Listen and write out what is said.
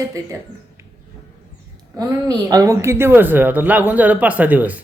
येते त्यातनं, म्हणून मी. अगं मग किती दिवस आता लागून झालं? 5-6 दिवस.